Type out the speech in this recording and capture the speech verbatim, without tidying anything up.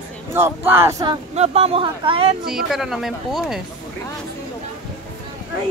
No pasa, nos vamos a caer. Sí, pero no me empujes. Ay.